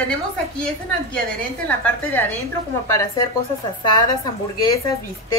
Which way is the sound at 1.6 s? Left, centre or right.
Centre.